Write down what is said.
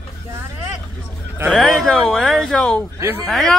Got it. There you go. There you go. Hang on.